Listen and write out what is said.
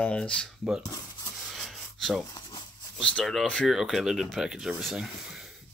But so we'll start off here. Okay, they did package everything.